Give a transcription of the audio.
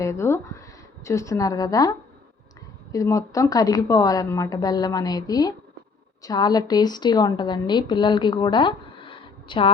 లేదు. చూస్తున్నారు కదా, ఇది మొత్తం కరిగిపోవాలన్నమాట. బెల్లం అనేది చాలా టేస్టీగా ఉంటుందండి, పిల్లలకి కూడా చాలా.